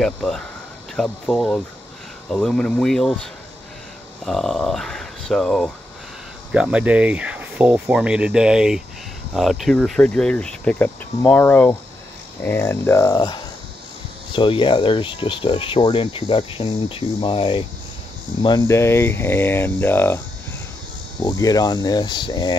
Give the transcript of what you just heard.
Up a tub full of aluminum wheels. So got my day full for me today. Two refrigerators to pick up tomorrow. And so yeah, there's just a short introduction to my Monday, and we'll get on this.